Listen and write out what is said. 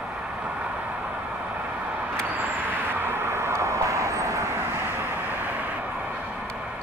(no speech)